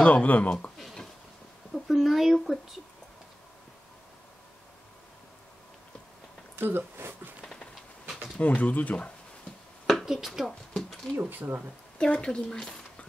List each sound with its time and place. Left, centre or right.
0.0 s speech: left
0.7 s a sound: centre
1.9 s speech: centre
6.5 s a sound: right
8.4 s speech: left
10.0 s speech: centre
10.7 s a sound: centre
11.1 s speech: right
12.0 s speech: centre